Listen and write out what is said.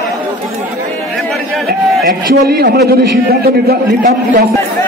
Actually আমরা যদি সিদ্ধান্ত নিতাম।